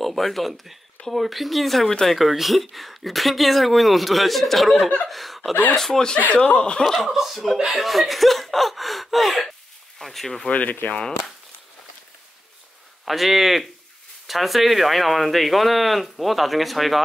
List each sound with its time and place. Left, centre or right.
0.0 s speech: centre
5.5 s speech: left
5.8 s speech: centre
6.1 s speech: left
6.9 s speech: centre
10.5 s speech: left
13.0 s speech: centre